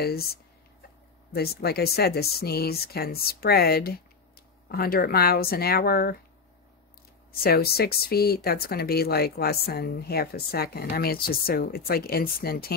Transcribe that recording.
This, like I said, the sneeze can spread 100 miles an hour. So 6 feet, that's going to be like less than half a second. I mean, it's just so, it's like instantaneous.